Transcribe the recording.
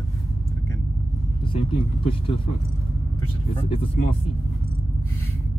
Fucking The same thing. Push it to the front. Push it to the front. It's a small seat.